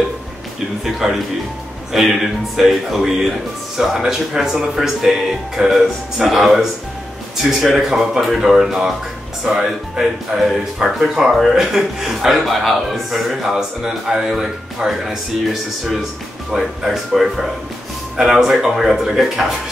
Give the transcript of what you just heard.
You didn't say Cardi B. And you didn't say Khalid. So I met your parents on the first date because I was too scared to come up on your door and knock. So I parked the car in front of my house. In front of your house, and then I like park and I see your sister's like ex-boyfriend, and I was like, oh my god, did I get catfished?